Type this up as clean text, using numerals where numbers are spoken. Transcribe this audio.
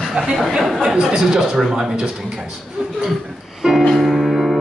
This is just to remind me, just in case.